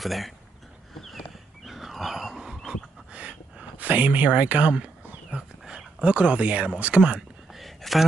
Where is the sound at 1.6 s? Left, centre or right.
Centre.